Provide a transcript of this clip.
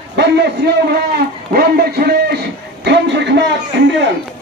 Ban ïohsngew bha, wan beit shane, kham shakhmat khyndiat.